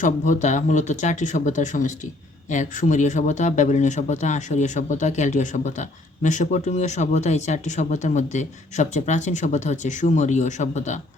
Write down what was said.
সভ্যতা মূলত চারটি সভ্যতার সমষ্টি। এক, সুমেরীয় সভ্যতা, ব্যাবিলনীয় সভ্যতা, আসরীয় সভ্যতা, ক্যালডীয় সভ্যতা। মেসোপটেমীয় সভ্যতা। এই চারটি সভ্যতার মধ্যে সবচেয়ে প্রাচীন সভ্যতা হচ্ছে সুমেরীয় সভ্যতা।